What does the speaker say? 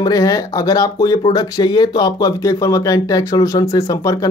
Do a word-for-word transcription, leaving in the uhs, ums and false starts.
कैमरे हैं। अगर आपको ये प्रोडक्ट चाहिए तो आपको अभितेज फर्माकाइंड टेक सोल्यूशन से संपर्क करना।